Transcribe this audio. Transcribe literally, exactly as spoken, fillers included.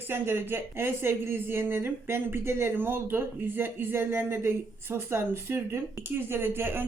Derece. Evet sevgili izleyenlerim, benim pidelerim oldu. Üzerlerine de soslarını sürdüm. iki yüz derece.